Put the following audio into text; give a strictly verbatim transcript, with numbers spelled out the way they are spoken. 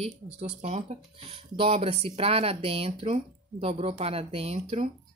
As duas pontas. Dobra-se para dentro, dobrou para dentro.